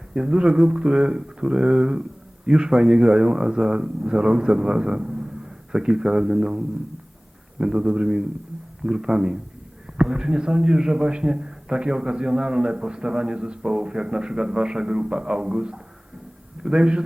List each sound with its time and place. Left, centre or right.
0.1 s speech: centre